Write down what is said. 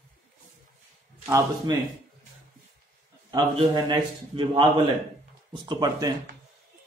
आप इसमें अब जो है नेक्स्ट विभाग वलय उसको पढ़ते हैं।